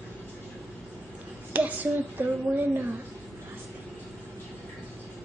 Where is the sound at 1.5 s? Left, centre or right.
Right.